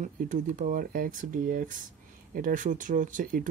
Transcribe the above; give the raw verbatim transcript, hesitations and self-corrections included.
E to the power x dx. এটার সূত্র হচ্ছে ই।